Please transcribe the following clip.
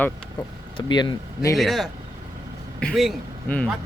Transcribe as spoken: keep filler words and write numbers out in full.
ก็ทะเบียนนี่เลยเหรอ วิ่ง อืม วัด